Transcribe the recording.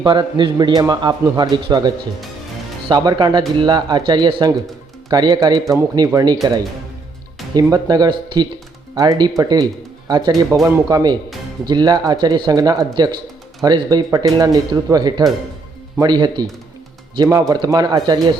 Bharat news મીડિયામાં આપનું હાર્દિક સ્વાગત છે. સાબરકાંઠા જિલ્લા આચાર્ય સંઘ કાર્યકારી પ્રમુખની વરણી કરાઈ. હિંમતનગર સ્થિત આરડી પટેલ આચાર્ય ભવન મુકામે જિલ્લા આચાર્ય સંઘના અધ્યક્ષ હરેશભાઈ પટેલના નેતૃત્વ હેઠળ મળી હતી, જેમાં વર્તમાન આચાર્ય.